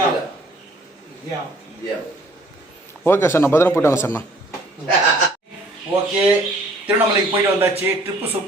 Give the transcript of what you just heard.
Okay sir, நான் பத்திரம் போயிட்டு வாங்க சார். நான் ஓகே, திருவண்ணாமலைக்கு போயிட்டு வந்தாச்சு. ட்ரிப்பு.